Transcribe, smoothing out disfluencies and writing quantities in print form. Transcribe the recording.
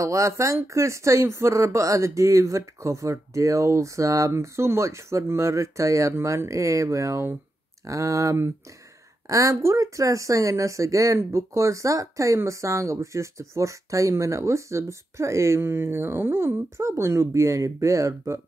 Well, I think it's time for a bit of the David Coverdale's. So much for my retirement, eh, well. I'm going to try singing this again because that time I sang it was just the first time and it was pretty, I don't know, probably not be any better, but.